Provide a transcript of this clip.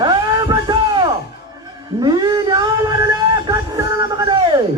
ನೀನ್ಯಾವನಲೇ ಕಟ್ಟನ ಮಗನೇ?